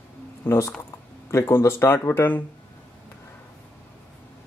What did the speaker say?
Now click on the start button.